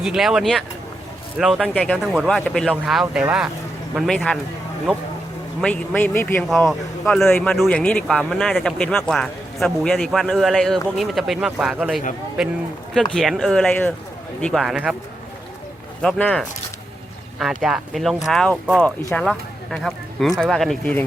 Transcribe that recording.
จริงแล้ววันเนี้ย เราตั้งใจกันทั้งหมดว่าจะเป็นรองเท้า แต่ว่ามันไม่ทันงบ ไม่เพียงพอ ก็เลยมาดูอย่างนี้ดีกว่า มันน่าจะจำเป็นมากกว่า สบู่ยาสีฟันเอออะไรเออพวกนี้มันจะเป็นมากกว่าก็เลย เป็นเครื่องเขียนเอออะไรเออดีกว่านะครับ รอบหน้า อาจจะเป็นรองเท้าก็อินชาอัลลอฮ์นะครับค่อยว่ากันอีกทีหนึ่ง